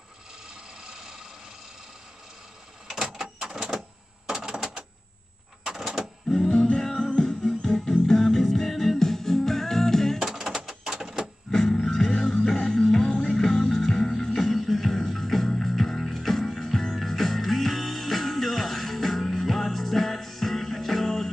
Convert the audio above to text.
Cool down, got me spinning round and till that morning comes creeping. Green door, what's that secret you're